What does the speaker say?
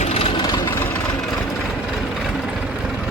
(no speech)